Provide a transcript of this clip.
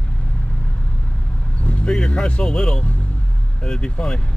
I figured your car's so little that it'd be funny.